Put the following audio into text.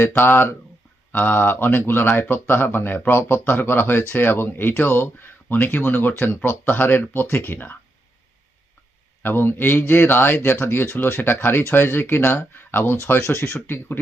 তার অনেকগুলো রায় প্রত্যাহার করা হয়েছে এবং এইটাও অনেকেই মনে করছেন প্রত্যাহারের পথে কিনা, এবং এই যে রায় যেটা দিয়েছিল সেটা খারিজ হয়েছে কিনা, এবং 666 কোটি।